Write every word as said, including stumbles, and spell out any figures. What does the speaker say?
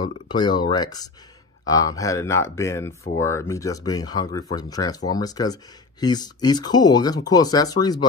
Play-Doh Rex um, had it not been for me just being hungry for some Transformers, because he's he's cool. He's got some cool accessories, but.